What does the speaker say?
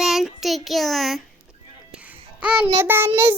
Anne ben ne